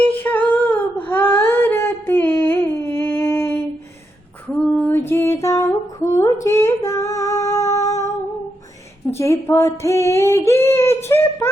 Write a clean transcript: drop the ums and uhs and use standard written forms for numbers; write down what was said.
সব হারাতে। খুঁজে দাও, খুঁজে দাও যে পথে গিয়েছে।